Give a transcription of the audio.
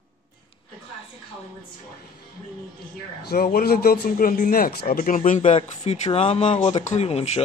The classic Hollywood story. We need the hero. So what is Adult Swim going to do next? Are they going to bring back Futurama or The Cleveland Show?